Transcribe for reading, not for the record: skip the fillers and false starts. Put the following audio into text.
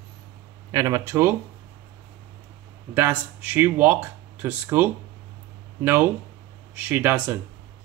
And number two, does she walk to school? No, she doesn't.